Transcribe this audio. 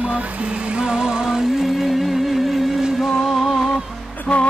마치나이다.